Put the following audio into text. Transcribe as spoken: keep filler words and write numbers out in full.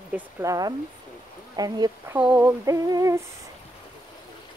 This plum, and you call this.